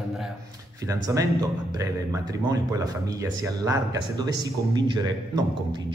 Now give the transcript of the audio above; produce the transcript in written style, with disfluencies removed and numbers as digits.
Andrea. Fidanzamento, a breve matrimonio, poi la famiglia si allarga. Se dovessi convincere, non convincere,